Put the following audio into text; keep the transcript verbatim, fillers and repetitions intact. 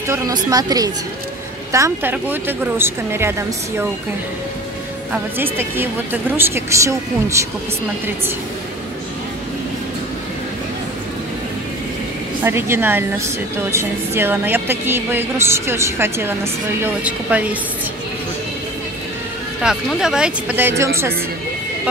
Сторону смотреть. Там торгуют игрушками рядом с елкой. А вот здесь такие вот игрушки к щелкунчику, посмотрите. Оригинально все это очень сделано. Я бы такие бы игрушечки очень хотела на свою елочку повесить. Так, ну давайте подойдем сейчас.